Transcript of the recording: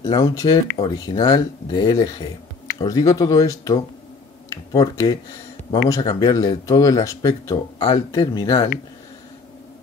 Launcher original de LG. Os digo todo esto porque vamos a cambiarle todo el aspecto al terminal.